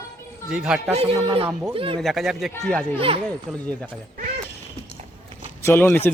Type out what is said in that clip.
যেই ঘাটটার সামনে আমরা নামবো, নেমে দেখা যাক যে কী আছে এখানে, ঠিক আছে? চলো যেয়ে দেখা যাক। চলো নিচে।